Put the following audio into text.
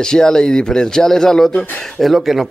Y diferenciales al otro es lo que nos